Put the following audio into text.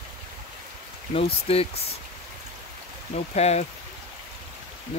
No sticks, no path.